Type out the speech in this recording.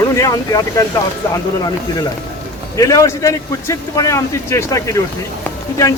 म्हणून हे या ठिकाणचं आजचं आंदोलन आम्ही केलेलं आहे. गेल्या वर्षी त्यांनी कुत्सितपणे आमची चेष्टा केली होती की त्यांची.